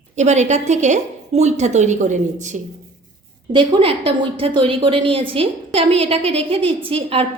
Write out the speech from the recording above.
এবার এটার থেকে মুইঠা তৈরি করে নিচ্ছি। দেখুন, একটা মুইঠা তৈরি করে নিয়েছি। আমি এটাকে রেখে দিচ্ছি আর।